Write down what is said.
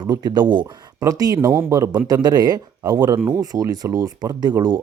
ಹರಡುತ್ತಿದ್ದವು. ಪ್ರತಿ ನವೆಂಬರ್ ಬಂತೆಂದರೆ ಅವರನ್ನು ಸೋಲಿಸಲು ಸ್ಪರ್ಧೆಗಳು.